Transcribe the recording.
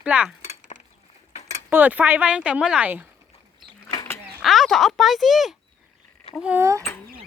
ล่ะ เปิดไฟไว้ตั้งแต่เมื่อไหร่ อ้าวถอเอาไปสิ โอ้โห